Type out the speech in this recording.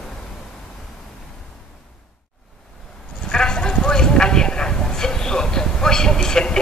Скоростной поезд «Аллегро» 783.